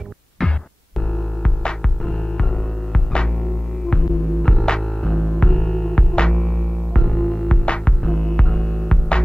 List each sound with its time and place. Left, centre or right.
0.4 s music: centre
1.1 s hum: centre
3.9 s throbbing: centre